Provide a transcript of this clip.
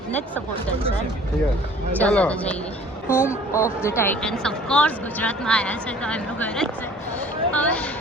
ને જ સપોર્ટ કરશે. ચાલો તો જઈએ. Home of the Titans, of course. ગુજરાતમાં આવ્યા છે તો એમનું ઘર જ છે હવે.